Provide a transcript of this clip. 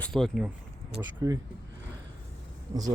Достатньо важкий.